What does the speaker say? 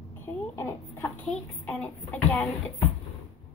Okay, and it's cupcakes, and it's, again, it's